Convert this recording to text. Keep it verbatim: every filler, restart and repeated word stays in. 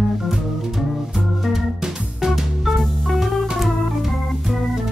(no speech)